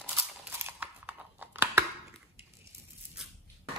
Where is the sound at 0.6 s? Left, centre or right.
Centre.